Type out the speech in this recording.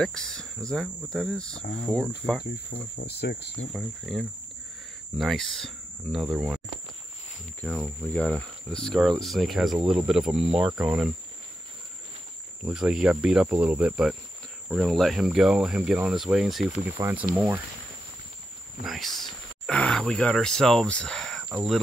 6? Is that what that is? 4, 1, 2, 5, 3, 4, 5, 6. Yep. 5, yeah. Nice. Another one. There we go. We got the scarlet snake has a little bit of a mark on him. Looks like he got beat up a little bit, but we're gonna let him go, let him get on his way and see if we can find some more. Nice. We got ourselves a little